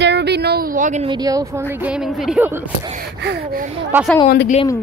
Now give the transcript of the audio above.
There will be no vlogging videos, only gaming videos. பசங்க வந்து gaming.